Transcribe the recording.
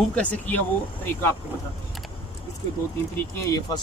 Move कैसे किया वो तरीका आपको बताते हैं। इसके दो तीन तरीके हैं। ये फर्स्ट।